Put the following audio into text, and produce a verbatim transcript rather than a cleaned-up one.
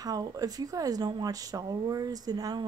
How, if you guys don't watch Star Wars, then I don't know.